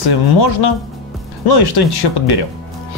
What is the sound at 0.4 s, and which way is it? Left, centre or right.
Speech, left.